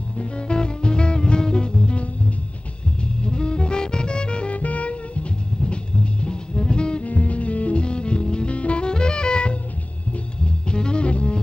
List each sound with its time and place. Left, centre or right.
0.2 s music: left
3.3 s music: left
7.1 s music: left
10.7 s music: left